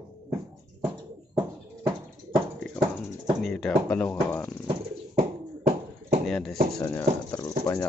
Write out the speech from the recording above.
Oke, kawan, ini udah penuh kawan. Ini ada sisanya terlalu banyak.